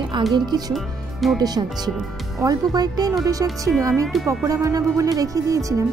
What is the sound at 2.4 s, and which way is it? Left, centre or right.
Speech, right.